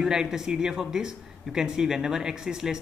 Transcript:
You write the CDF of this, you can see whenever x is less